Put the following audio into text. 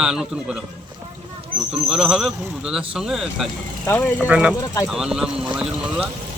হ্যাঁ, নতুন করে হবে, নতুন করে হবে, খুব দ্রুততার সঙ্গে কাজ হবে। আপনার নাম? আমার নাম মনাজুর মোল্লা।